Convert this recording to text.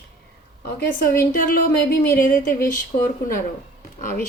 Okay, so వింటర్లో maybe మీరు ఏదైతే విష్ కోరుకున్నారో ఆ విష్.